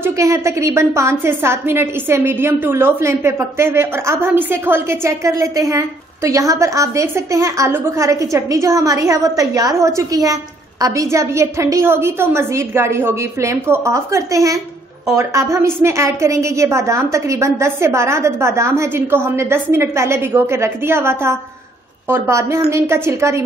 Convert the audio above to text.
चुके हैं तकरीबन 5 से 7 मिनट इसे medium to low flame पे पकते हुए। और अब हम इसे खोल के चेक कर लेते हैं। तो यहाँ पर आप देख सकते हैं आलू बुखारे की चटनी जो हमारी है वो तैयार हो चुकी है। अभी जब ये ठंडी होगी तो मजीद गाढ़ी होगी। फ्लेम को ऑफ करते हैं और अब हम इसमें ऐड करेंगे ये बादाम। तकरीबन 10 से 12 अदद बादाम है जिनको हमने 10 मिनट पहले भिगो के रख दिया हुआ था और बाद में हमने इनका छिलका।